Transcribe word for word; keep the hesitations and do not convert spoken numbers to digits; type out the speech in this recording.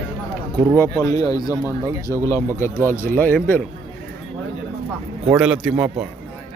కుర్వపల్లి, ఐజ మండల్, జోగులాంబ గద్వాల్ జిల్లా. ఏం పేరు? కోడెల తిమ్మప్ప.